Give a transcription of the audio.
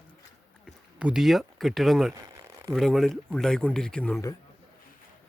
പുതിയ കെട്ടിടങ്ങൾ ഇവിടങ്ങളിൽ ഉണ്ടായിക്കൊണ്ടിരിക്കുന്നുണ്ട്.